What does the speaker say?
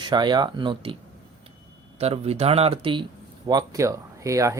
शाया नव्हती. तर विधानार्थी वाक्य हे आहे.